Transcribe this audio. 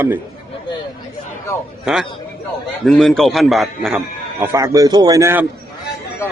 นี่ ฮะ 19,000 บาทนะครับ เอาฝากเบอร์โทรไว้นะครับ